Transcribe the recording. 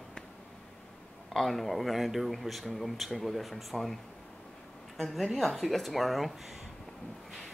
I don't know what we're gonna do. I'm just gonna go there for fun. And then yeah, see you guys tomorrow.